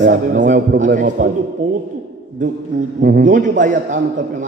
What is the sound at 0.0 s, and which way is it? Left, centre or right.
A man's voice, right.